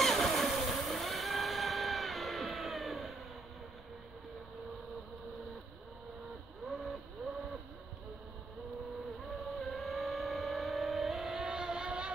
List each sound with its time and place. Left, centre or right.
0.0 s vehicle: centre
9.3 s vehicle: centre